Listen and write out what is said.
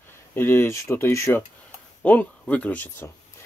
или что-то еще, он выключится.